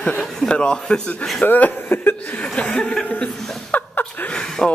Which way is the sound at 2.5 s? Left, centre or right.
Left.